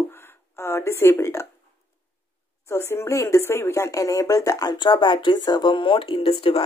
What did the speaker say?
disabled. So simply in this way you can enable the ultra battery saver mode in this device.